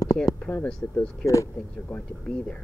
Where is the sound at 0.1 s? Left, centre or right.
Left.